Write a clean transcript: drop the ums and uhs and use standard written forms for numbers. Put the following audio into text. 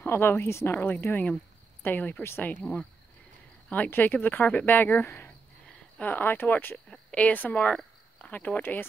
Although he's not really doing them daily per se anymore. I like Jacob the Carpetbagger. I like to watch ASMR. I like to watch